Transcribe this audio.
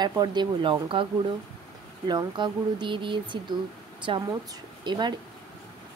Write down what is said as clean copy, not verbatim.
তারপর দেবো লঙ্কা গুঁড়ো। লঙ্কা গুঁড়ো দিয়ে দিয়েছি 2 চামচ। এবার।